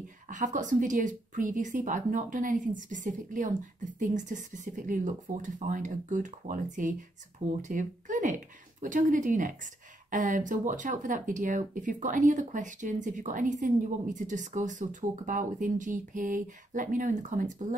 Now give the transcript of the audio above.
I have got some videos previously, but I've not done anything specifically on the things to specifically look for to find a good quality supportive clinic, which I'm going to do next. So watch out for that video. If you've got any other questions, if you've got anything you want me to discuss or talk about within GP, let me know in the comments below.